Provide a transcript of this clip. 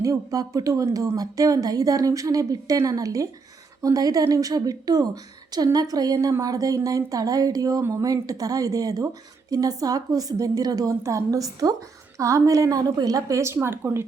ಉಪ್ಪು ಹಾಕ್ಬಿಟ್ಟು ಮತ್ತೆ ಒಂದು 5-6 ನಿಮಿಷನೇ ಬಿಟ್ಟೆ ನಾನಲ್ಲಿ. ಒಂದು 5-6 ನಿಮಿಷ ಬಿಟ್ಟು ಚೆನ್ನಾಗಿ ಫ್ರೈಯನ್ನು ಮಾಡಿದೆ. ಇನ್ನು ತಳ ಹಿಡಿಯೋ ಮೊಮೆಂಟ್ ಥರ ಇದೆ ಅದು. ಇನ್ನು ಸಾಕು ಬೆಂದಿರೋದು ಅಂತ ಅನ್ನಿಸ್ತು. ಆಮೇಲೆ ನಾನು ಎಲ್ಲ ಪೇಸ್ಟ್ ಮಾಡ್ಕೊಂಡು.